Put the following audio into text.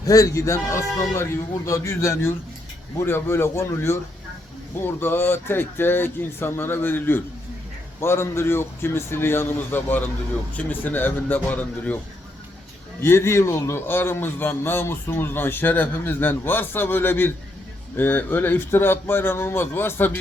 Her giden aslanlar gibi burada düzleniyor. Buraya böyle konuluyor. Burada tek tek insanlara veriliyor. Barındırıyor. Kimisini yanımızda barındırıyor. Kimisini evinde barındırıyor. 7 yıl oldu arımızdan, namusumuzdan, şerefimizden varsa böyle bir öyle iftira atmayla olmaz. Varsa bir